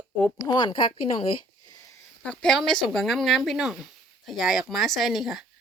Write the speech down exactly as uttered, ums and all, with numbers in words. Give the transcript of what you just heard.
อบฮ้อนคักพี่น้องเอ้ย ผักแพ้วแม่สมกับงามๆพี่น้อง ขยายออกมาใส่นี่ค่ะ